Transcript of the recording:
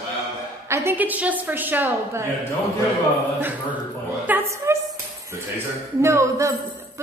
I think it's just for show, but... Yeah, don't give that to Burger Planet. What? That's what... The taser? No, the...